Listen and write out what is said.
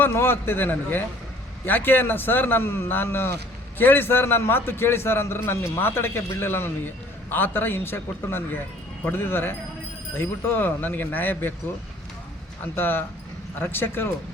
ನೋವಾಗ್ತಿದೆ ನನಗೆ. ಯಾಕೆ ಸರ್, ನಾನು ಕೇಳಿ ಸರ್, ನನ್ನ ಮಾತು ಕೇಳಿ ಸರ್ ಅಂದ್ರೆ ನನಗೆ ಮಾತಾಡೋಕ್ಕೆ ಬಿಡಲಿಲ್ಲ ನನಗೆ. ಆ ಥರ ಹಿಂಸೆ ಕೊಟ್ಟು ನನಗೆ ಹೊಡೆದಿದ್ದಾರೆ. ದಯವಿಟ್ಟು ನನಗೆ ನ್ಯಾಯ ಬೇಕು ಅಂತ ರಕ್ಷಕರು.